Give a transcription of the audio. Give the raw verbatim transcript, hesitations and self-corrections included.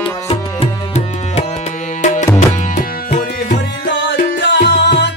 মাসের। হরি হরি লজ্জা।